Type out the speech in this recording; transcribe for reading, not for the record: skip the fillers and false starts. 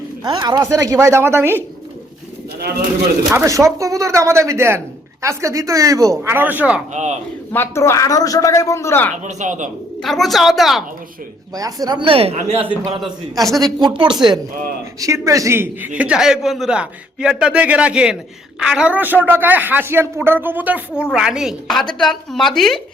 হ্যাঁ, আরো আছে নাকি ভাই দামাদামি? 1800 করে দিলাম। আপনি সব কবুতর দামাদামি দেন, আজকে দিতে হইব 1800। হ্যাঁ। মাত্র 1800 টাকায় বন্ধুরা। তারপরে চাওয়া দাম। তারপর চাওয়া দাম। অবশ্যই। ভাই আছেন আপনি? আমি আছি, ফরহাদ আছি। আজকে দিক কোট পড়ছেন, হ্যাঁ। শীত বেশি। যাই হোক বন্ধুরা, পিয়ারটা দেখে রাখেন, 1800 টাকায় হাসিয়ান পোটার কবুতর ফুল রানিং। হাতেরটা মাদি।